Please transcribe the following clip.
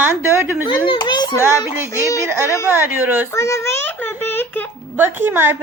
Dördümüzün sığabileceği bir araba arıyoruz. Bunu vereyim mi belki? Bakayım Alper.